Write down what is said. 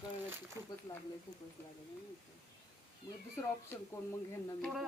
कळलं की खूपच लागलंय, खूपच लागलंय, नाही का? मग दुसरं ऑप्शन कोण? मग ह्यांना मी.